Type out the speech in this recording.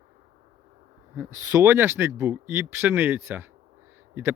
Соняшник був і пшениця. І тепер.